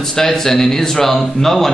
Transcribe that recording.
States and in Israel, no one